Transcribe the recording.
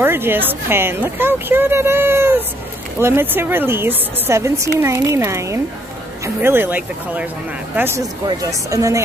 Gorgeous pen. Look how cute it is. Limited release, $17.99. I really like the colors on that. That's just gorgeous. And then they